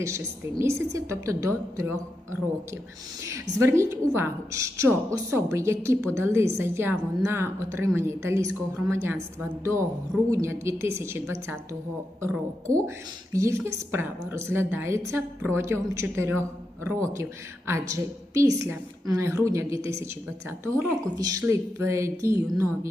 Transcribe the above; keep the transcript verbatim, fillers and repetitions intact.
шести місяців, тобто до трьох років. Зверніть увагу, що особи, які подали заяву на отримання італійського громадянства до грудня дві тисячі двадцятого року, їхня справа розглядається протягом чотирьох років, адже після грудня дві тисячі двадцятого року війшли в дію нові